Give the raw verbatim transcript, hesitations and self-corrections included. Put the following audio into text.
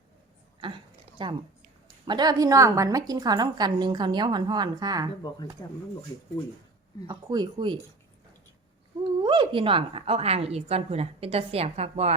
อ่ะจำมาเด้อพี่น้องบันมากินข้าวน้ำกันหนึ่งข้าวเหนียวห่อนๆค่ะ มันบอกให้จำมันบอกให้คุย เอาคุยคุยอุ้ยพี่น้องเอาอ่างอีกก่อนพุ่นน่ะเป็นตาเสียบคักบ่